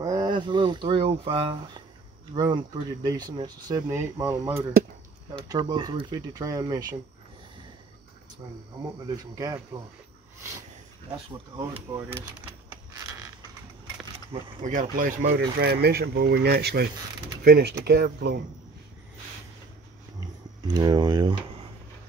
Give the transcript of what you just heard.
That's a little 305. It runs pretty decent. It's a 78 model motor. Got a turbo 350 transmission. And I'm wanting to do some cab floor. That's what the hard part is. But we got to place motor and transmission before we can actually finish the cab floor. Hell yeah.